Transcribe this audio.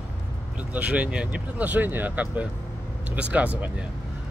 Предложение, не предложение, а как бы высказывание.